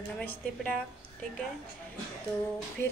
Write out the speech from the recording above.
नमस्ते, प्रणाम, ठीक है। तो फिर।